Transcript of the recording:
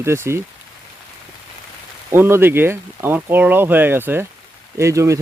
বলতেছি। অন্যদিকে আমার করলাও হয়ে গেছে এই জমি।